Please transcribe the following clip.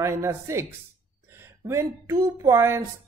-6. When 2 points